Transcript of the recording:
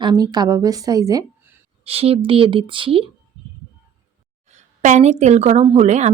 আমি কাবাবের সাইজে শেপ দিয়ে দিচ্ছি। প্যানে তেল গরম হলে আমি